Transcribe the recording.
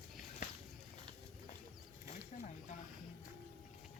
হয়েছে না এটা আমার।